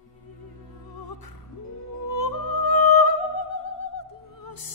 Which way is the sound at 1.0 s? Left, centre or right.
Left.